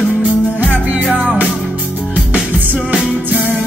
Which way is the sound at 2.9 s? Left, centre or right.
Right.